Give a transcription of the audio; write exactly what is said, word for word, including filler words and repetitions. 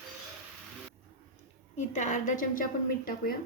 इथं अर्धा चमचा आपण मीठ टाकूया.